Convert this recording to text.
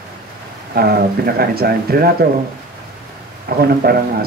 Pinakain sa akin, trinato ako ng parang.